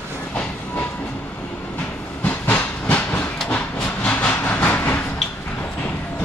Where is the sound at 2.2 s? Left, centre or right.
Left.